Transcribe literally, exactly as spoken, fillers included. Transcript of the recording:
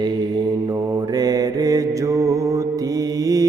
এই নূরের জ্যোতি।